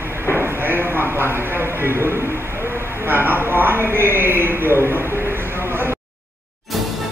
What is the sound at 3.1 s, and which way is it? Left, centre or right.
A man's voice, right.